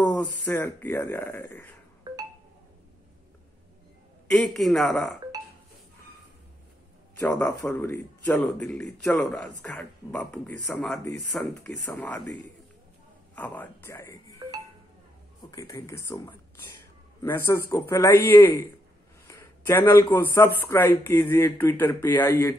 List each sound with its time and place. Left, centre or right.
0.0 s a sound: centre
0.5 s speech: centre
2.1 s a sound: centre
4.3 s a man's voice: centre
7.2 s a man's voice: centre
15.5 s speech: centre
17.5 s speech: centre